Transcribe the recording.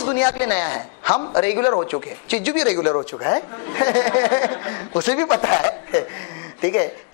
दुनिया के लिए नया है, हम रेगुलर हो चुके हैं, चिज्जू भी रेगुलर हो चुका है उसे भी पता है, ठीक है।